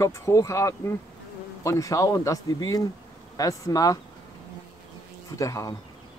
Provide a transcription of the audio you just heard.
Kopf hochhalten und schauen, dass die Bienen erstmal Futter haben.